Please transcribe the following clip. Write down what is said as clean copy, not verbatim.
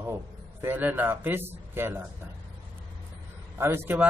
हो, फ़ेल नाकिस कहलाता है। अब इसके बाद।